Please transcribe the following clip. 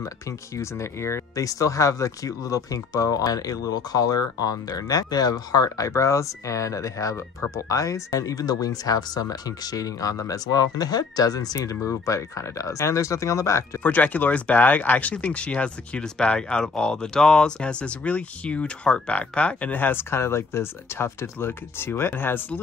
Pink hues in their ears. They still have the cute little pink bow and a little collar on their neck. They have heart eyebrows and they have purple eyes, and even the wings have some pink shading on them as well. And the head doesn't seem to move, but it kind of does. And there's nothing on the back. For Draculaura's bag, I actually think she has the cutest bag out of all the dolls. It has this really huge heart backpack, and it has kind of like this tufted look to it. It has